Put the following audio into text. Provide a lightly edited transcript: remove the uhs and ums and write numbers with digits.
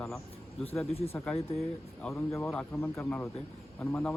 आला. दुसऱ्या दिवशी सकाळी ते औरंगजेबावर आक्रमण करणार होते, पण मधामध्ये.